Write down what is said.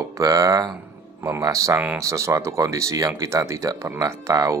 Coba memasang sesuatu kondisi yang kita tidak pernah tahu.